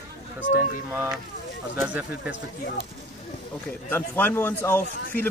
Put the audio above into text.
Das denke ich mal, also da ist sehr viel Perspektive. Okay, dann freuen wir uns auf viele.